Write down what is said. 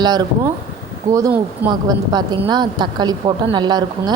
நல்லாயிருக்கும். கோதுமை உப்புமாவுக்கு வந்து பார்த்திங்கன்னா தக்காளி போட்டால் நல்லாயிருக்குங்க.